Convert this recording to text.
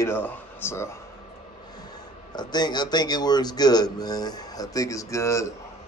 You know, so I think it works good, man. I think it's good.